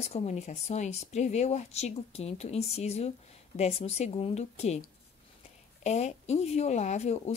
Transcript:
Comunicações, prevê o artigo 5º, inciso 12º, que é inviolável o